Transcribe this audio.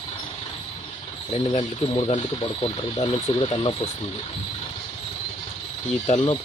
2 గంటలకి 3 గంటలకి పడుకుంటారు. దాని నుంచి కూడా తలనొప్పి వస్తుంది. ఈ తలనొప్పి.